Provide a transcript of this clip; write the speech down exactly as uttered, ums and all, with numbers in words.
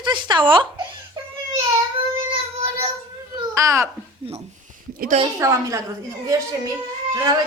Coś stało? Nie, bo mi zabolał brzuch. A, no. I to jest cała Milagros. I uwierzcie mi, że nawet